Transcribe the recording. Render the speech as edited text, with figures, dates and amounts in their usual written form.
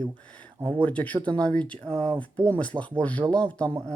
Говорить, якщо ти навіть в помислах возжелав там.